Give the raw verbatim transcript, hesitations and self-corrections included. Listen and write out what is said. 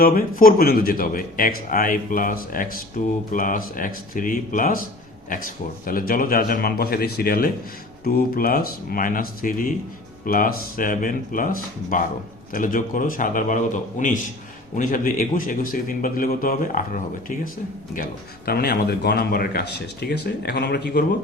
হবে? ফোর পর্যন্ত যেতে হবে। X i plus X two plus X three plus X four। তাহলে চলো, যার যার মান বসাই দিই সিরিয়ালে। Two plus minus three plus seven plus বারো। তাহলে যোগ করো, সাত আর বারো কত? উনিশ। উনিশ আর দুই একুশ। একুশ থেকে তিন বাদ দিলে কত হবে? আঠারো হবে, ঠিক আছে? গেল। তার মানে আমাদের গ নাম্বারের কাজ শেষ, ঠিক আছে? এখন আমরা কি করব?